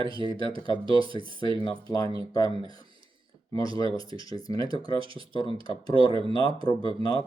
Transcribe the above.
Енергія йде така досить сильна в плані певних можливостей щось змінити в кращу сторону, така проривна, пробивна.